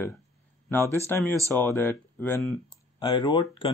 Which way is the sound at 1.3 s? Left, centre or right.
Centre.